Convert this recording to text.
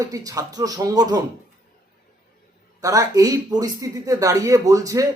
একটি ছাত্র সংগঠন তারা এই পরিস্থিতিতে দাঁড়িয়ে বলছে।